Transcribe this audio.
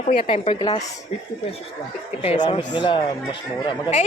Kuya, tempered glass. 50 pesos lang. 50 pesos. Ceramic nila, mas mura. Maganda. Eh,